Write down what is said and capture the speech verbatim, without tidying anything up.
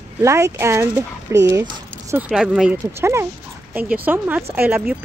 Like and please subscribe my YouTube channel. Thank you so much. I love you.